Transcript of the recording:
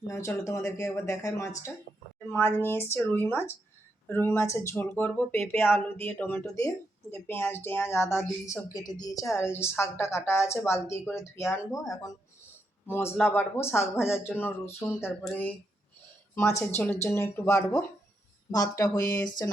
না চলো তোমাদেরকে একবার দেখাই মাছটা। মাছ নিয়ে এসছে রুই মাছ। রুই মাছের ঝোল করব, পেঁপে আলু দিয়ে টমেটো দিয়ে, যে পেঁয়াজ টেঁয়াজ আদা দিয়ে সব কেটে দিয়েছে। আর এই যে শাকটা কাটা আছে, বালতি করে ধুয়ে আনবো। এখন মশলা বাটবো শাক ভাজার জন্য, রসুন, তারপরে মাছের ঝোলের জন্য একটু বাটবো। ভাতটা হয়ে এসছে।